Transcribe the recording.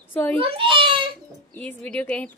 Sorry, इस video को यहीं।